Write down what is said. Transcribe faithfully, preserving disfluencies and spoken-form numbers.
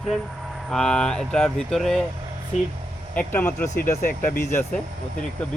Friend, এটার ভিতরে seed একটা মাত্র সিড আছে, একটা বীজ আছে, অতিরিক্ত।